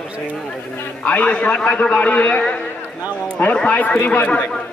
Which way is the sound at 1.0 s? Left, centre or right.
Left.